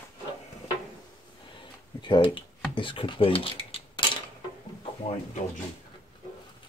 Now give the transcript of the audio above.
Okay, this could be quite dodgy.